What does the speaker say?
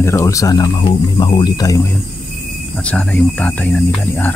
Ni Raul, sana may mahuli tayo ngayon. At sana yung tatay na nila ni Ara.